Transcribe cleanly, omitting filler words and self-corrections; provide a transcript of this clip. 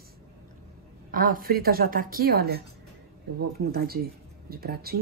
A frita já tá aqui, olha. Eu vou mudar de pratinho.